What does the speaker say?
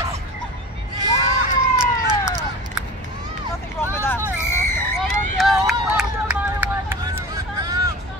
Nothing wrong with that. Well done, girls. Well done, Maya.